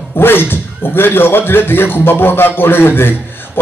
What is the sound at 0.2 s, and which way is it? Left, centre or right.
Speech, left.